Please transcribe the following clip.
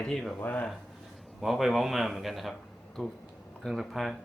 ที่แบบว่า เว้าไปเว้ามาเหมือนกันนะครับ ตู้เครื่องซักผ้า